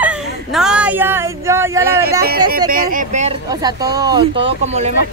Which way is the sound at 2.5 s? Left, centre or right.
Right.